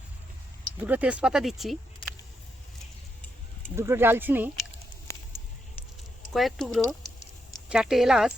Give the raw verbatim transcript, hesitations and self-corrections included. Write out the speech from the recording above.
দুটো তেজপাতা দিচ্ছি, দুটো ডালচিনি, কয়েক টুকরো চারটে এলাচ।